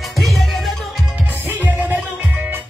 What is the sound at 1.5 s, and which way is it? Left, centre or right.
Music, right.